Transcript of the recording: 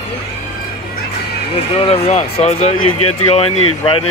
You just do whatever you want. So is it you get to go in, you ride.